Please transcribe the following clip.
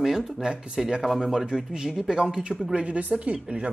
né, que seria aquela memória de 8 GB, e pegar um kit upgrade desse aqui. Ele já